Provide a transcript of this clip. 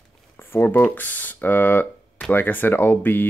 Four books. Like I said, I'll be